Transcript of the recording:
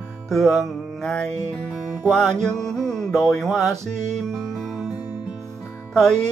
Thường ngày qua những đồi hoa sim, thấy.